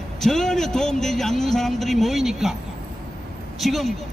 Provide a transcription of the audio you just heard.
전혀 도움되지 않는 사람들이 모이니까 지금.